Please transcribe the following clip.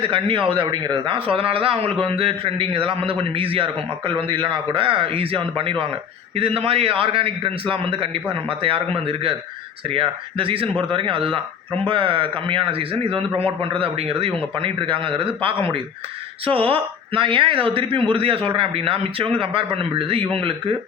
இது கன்டினியூ ஆகுது அப்படிங்கிறது தான். ஸோ அதனால தான் அவங்களுக்கு வந்து ட்ரெண்டிங் இதெல்லாம் வந்து கொஞ்சம் ஈஸியாக இருக்கும். மக்கள் வந்து இல்லைனா கூட ஈஸியாக வந்து பண்ணிடுவாங்க. இது இந்த மாதிரி ஆர்கானிக் ட்ரெண்ட்ஸ்லாம் வந்து கண்டிப்பாக மற்ற யாருக்குமே வந்து இருக்காது, சரியா? இந்த சீசன் பொறுத்த வரைக்கும் அதுதான் ரொம்ப கம்மியான சீசன். இது வந்து ப்ரொமோட் பண்ணுறது அப்படிங்கிறது இவங்க பண்ணிட்டு இருக்காங்கிறது பார்க்க முடியுது. ஸோ நான் ஏன் இதை திருப்பியும் உறுதியாக சொல்கிறேன் அப்படின்னா, மிச்சவங்க கம்பேர் பண்ணும் பொழுது இவங்களுக்கு